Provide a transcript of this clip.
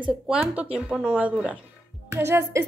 Cuánto tiempo no va a durar. Muchachas,